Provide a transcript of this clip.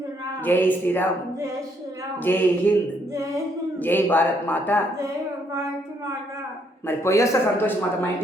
జై శ్రీరామ్. జై శ్రీరామ్. జై హింద్. జై హింద్. జై భారత్ మాత. జై భారత్ మాత. మరి పోయొస్తా సంతోష్ మాత మా ఇంటి.